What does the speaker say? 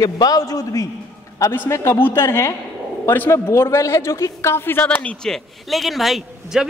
के बावजूद भी अब इसमें कबूतर हैं और इसमें बोरवेल है जो कि काफी ज्यादा नीचे है। लेकिन भाई जब